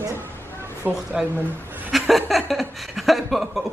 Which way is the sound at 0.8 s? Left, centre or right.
Right.